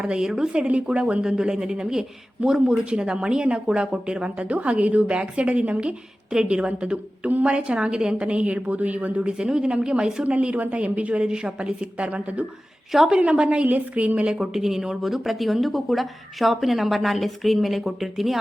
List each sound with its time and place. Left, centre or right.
0.2 s speech: centre
0.5 s speech: right
8.5 s speech: right
9.4 s speech: centre; by 11.2 s right
11.2 s speech: right
13.7 s speech: right
14.3 s a woman's voice: centre